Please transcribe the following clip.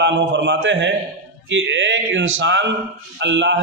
फरमाते हैं कि एक इंसान अल्लाह।